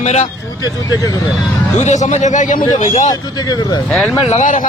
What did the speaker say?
मेरा। चूते चूते क्या कर रहा है? तू तो समझ रखा है क्या मुझे भेजा? चूते क्या कर रहा है? हेलमेट लगा रखा।